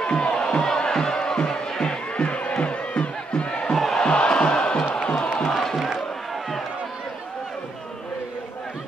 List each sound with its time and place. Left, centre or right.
0.0 s music: left
3.7 s music: centre
4.0 s music: left
5.5 s music: centre